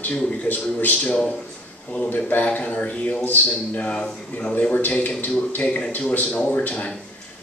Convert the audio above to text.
Too, because we were still a little bit back on our heels, and you know, they were taking it to us in overtime.